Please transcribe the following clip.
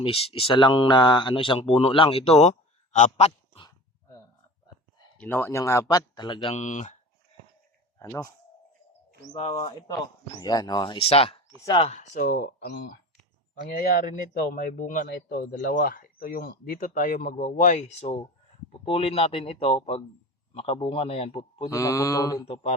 Isa lang na ano, isang puno lang. Ito, oh, apat. Ginawa niyang apat. Talagang ano. Halimbawa, ito. Ayan, oh, isa. Isa. So, ang mangyayari nito, may bunga na ito, dalawa. Ito yung, dito tayo magwa-Y. So, putulin natin ito pag makabunga na yan. Pwede na putulin to.